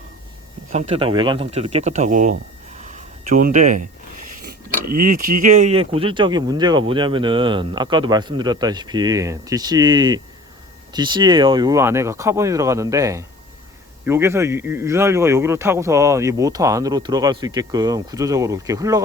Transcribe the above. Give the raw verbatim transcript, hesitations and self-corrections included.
상태다 외관 상태도 깨끗하고 좋은데, 이 기계의 고질적인 문제가 뭐냐면은 아까도 말씀드렸다시피 디씨, 디씨에요. 요 안에가 카본이 들어가는데 여기서 유- 윤활유가 여기로 타고서 이 모터 안으로 들어갈 수 있게끔 구조적으로 이렇게 흘러가.